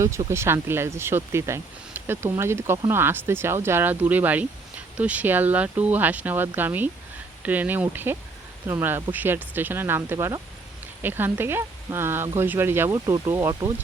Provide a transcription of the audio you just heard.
চোখে শান্তি লাগছে, সত্যি তাই। তো তোমরা যদি কখনো আসতে চাও, যারা দূরে বাড়ি, তো শিয়ালদা টু হাসনাবাদগামী ট্রেনে উঠে তোমরা বসিরহাট স্টেশনে নামতে পারো। এখান থেকে ঘোষবাড়ি যাব, টোটো অটো।